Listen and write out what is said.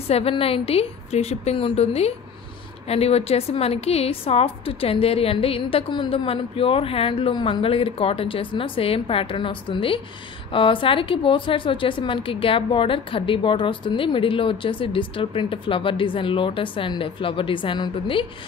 790 free shipping ఉంటుంది. And ఇవి వచ్చేసి మనకి సాఫ్ట్ చందేరి అండి. ఇంతకుముందు మనం pure handloom Mangalagiri cotton చేసిన సేమ్ ప్యాటర్న్ వస్తుంది. శారీకి బోత్ సైడ్స్ వచ్చేసి మనకి గ్యాప్ బార్డర్, ఖడ్డీ బార్డర్ వస్తుంది. మిడిల్లో వచ్చేసి digital print flower design, lotus and flower design ఉంటుంది.